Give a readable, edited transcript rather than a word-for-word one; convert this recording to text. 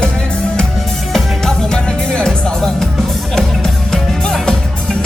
ไหม เอาผมมาทางนี้เลยเสาบ้าง